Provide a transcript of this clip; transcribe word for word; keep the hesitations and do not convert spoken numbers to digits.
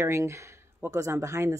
Sharing what goes on behind the